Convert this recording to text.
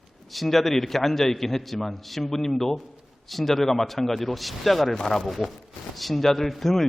신자들이 이렇게 앉아 있긴 했지만 신부님도 신자들과 마찬가지로 십자가를 바라보고 신자들 등을